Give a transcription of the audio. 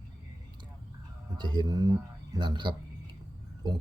มันจะเห็นนั่นครับ องค์